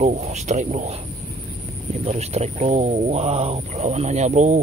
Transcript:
Bro, strike bro. Ini baru strike bro. Wow, perlawanannya bro.